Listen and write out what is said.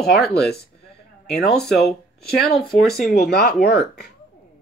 Heartless. And also, channel forcing will not work.